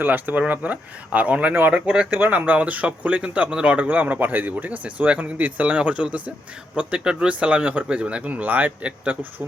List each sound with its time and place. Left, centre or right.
0.0 s speech: right